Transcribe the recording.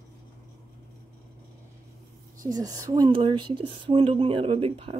She's a swindler. She just swindled me out of a big pile.